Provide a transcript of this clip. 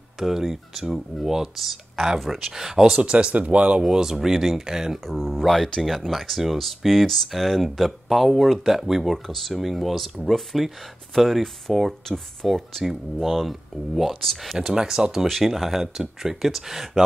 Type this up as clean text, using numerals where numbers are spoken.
32 watts average. I also tested while I was reading and writing at maximum speeds, and the power that we were consuming was roughly 34 to 41 watts. And to max out the machine, I had to trick it. Now,